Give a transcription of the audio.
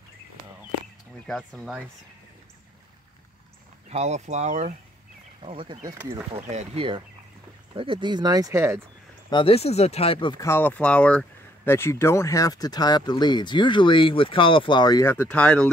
So we've got some nice cauliflower. Oh, look at this beautiful head here. Look at these nice heads. Now this is a type of cauliflower that you don't have to tie up the leaves. Usually with cauliflower, you have to tie the